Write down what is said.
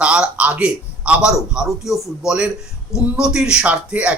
তার আগে আবারও ভারতীয় ফুটবলের উন্নতির স্বার্থে।